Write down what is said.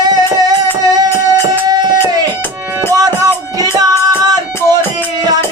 পরাও কি আর করি।